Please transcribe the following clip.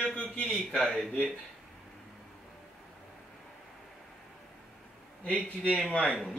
力切り替えで HDMI の